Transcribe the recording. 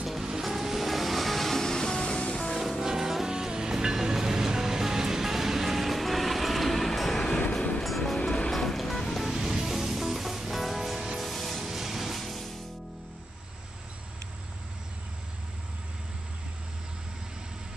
(no speech)